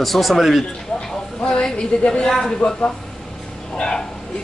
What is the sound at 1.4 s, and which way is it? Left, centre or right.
A woman's voice, left.